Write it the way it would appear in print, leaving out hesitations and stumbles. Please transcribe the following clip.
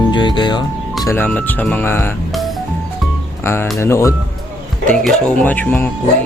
Enjoy kayo. Salamat sa mga nanood. Thank you so much, mga kuya.